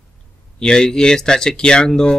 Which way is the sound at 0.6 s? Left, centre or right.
Centre.